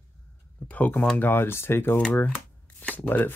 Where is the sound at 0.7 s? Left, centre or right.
Left.